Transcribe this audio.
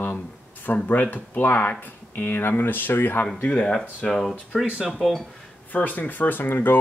from red to black, and I'm going to show you how to do that. So it's pretty simple. First thing first, I'm going to go